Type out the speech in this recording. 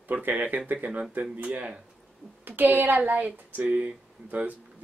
Porque había gente que no entendía. ¿Qué era light? Sí, entonces.